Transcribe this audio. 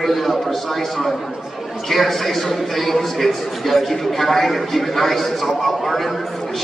Precise on, you can't say certain things. You got to keep it kind and keep it nice. It's all about learning. And